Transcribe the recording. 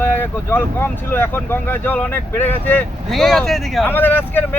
জল কম ছিল, এখন গঙ্গায় জল অনেক বেড়ে গেছে, ভেঙে গেছে এদিকে। আমাদের আজকের।